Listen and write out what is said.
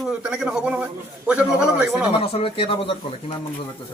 তেনেকৈ নহ'ব নহয়, পইচাটো লগালগ লাগিব ন। চিনেমা নচলিব কেইটা বজাত ক'লে, কিমান মান বজাত কৈছে?